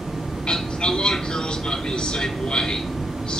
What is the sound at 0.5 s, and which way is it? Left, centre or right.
A man's voice, left.